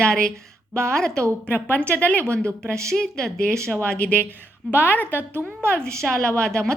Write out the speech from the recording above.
ಭಾರತವು ಪ್ರಪಂಚದಲ್ಲೇ ಒಂದು ಪ್ರಸಿದ್ಧ ದೇಶವಾಗಿದೆ. ಭಾರತ ತುಂಬ ವಿಶಾಲವಾದ.